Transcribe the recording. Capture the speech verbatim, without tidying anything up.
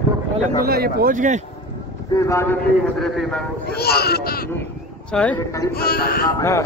अल्हम्दुलिल्लाह ये पहुंच गए। चाहे हाँ।